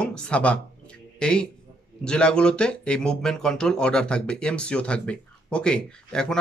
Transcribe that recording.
সাবা, এই জেলাগুলোতে এই movement control order থাকবে, এমসিও থাকবে। ওকে, এখন।